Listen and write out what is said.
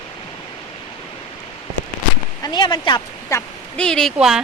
อันนี้มันจับดีดีกว่า